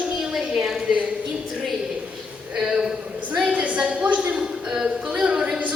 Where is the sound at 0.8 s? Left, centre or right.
Right.